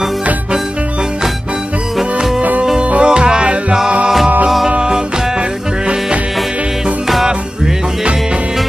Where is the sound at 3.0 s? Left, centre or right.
Right.